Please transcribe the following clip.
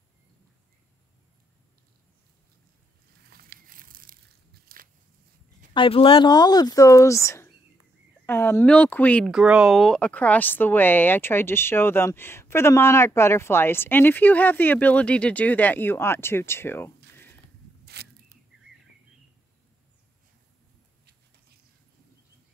I've let all of those milkweed grow across the way. I tried to show them for the monarch butterflies. And if you have the ability to do that, you ought to too.